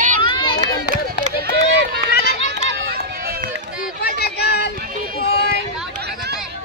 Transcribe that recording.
Super tackle, 2 point.